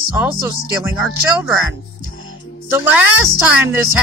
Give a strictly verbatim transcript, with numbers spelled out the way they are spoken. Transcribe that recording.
Also stealing our children. The last time this happened,